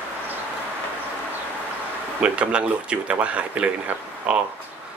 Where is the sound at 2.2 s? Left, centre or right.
Centre.